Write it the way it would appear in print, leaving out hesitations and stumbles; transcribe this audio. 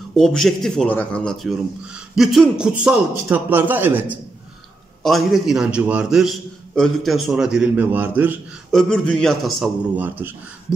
Objektif olarak anlatıyorum. Bütün kutsal kitaplarda evet, ahiret inancı vardır. Öldükten sonra dirilme vardır. Öbür dünya tasavvuru vardır.